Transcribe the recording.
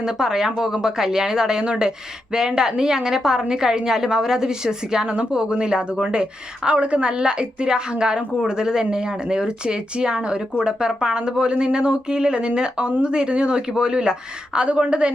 എന്ന് പറയാൻ പോകുമ്പോൾ കല്യാണി തടയുന്നുണ്ട്. വേണ്ട, നീ അങ്ങനെ പറഞ്ഞു കഴിഞ്ഞാലും അവരത് വിശ്വസിക്കാനൊന്നും പോകുന്നില്ല. അതുകൊണ്ട് അവൾക്ക് നല്ല ഇത്തിരി അഹങ്കാരം കൂടുതൽ തന്നെയാണ്. നീ ഒരു ചേച്ചിയാണ്, ഒരു കൂടപ്പിറപ്പാണെന്ന് പോലും നിന്നെ നോക്കിയില്ലല്ലോ, നിന്നെ ഒന്ന് തിരിഞ്ഞു നോക്കി പോലുമില്ല. അതുകൊണ്ട് തന്നെ.